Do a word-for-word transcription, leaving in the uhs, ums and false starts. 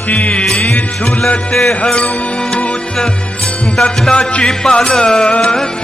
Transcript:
झुलते हळूच दत्ताची पालखी.